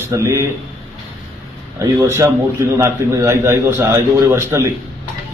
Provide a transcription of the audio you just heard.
ವರ್ಷದಲ್ಲಿ, 5 ವರ್ಷ 3 ತಿಂಗಳು, 4 ತಿಂಗಳು, 5 ವರ್ಷ, 5.5 ವರ್ಷದಲ್ಲಿ.